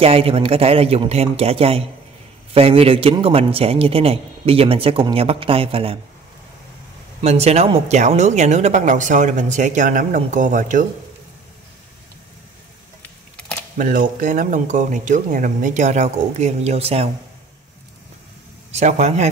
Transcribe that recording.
Chay thì mình có thể là dùng thêm chả chay. Về nguyên liệu chính của mình sẽ như thế này. Bây giờ mình sẽ cùng nhau bắt tay và làm. Mình sẽ nấu một chảo nước và nước nó bắt đầu sôi rồi mình sẽ cho nấm đông cô vào trước. Mình luộc cái nấm đông cô này trước nha, rồi mình mới cho rau củ kia vô sau. Sau khoảng 2